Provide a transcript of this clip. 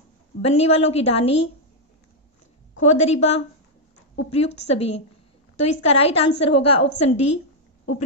बन्नी वालों की ढानी, खोदरीबा, उपयुक्त सभी। तो इसका राइट आंसर होगा ऑप्शन डी।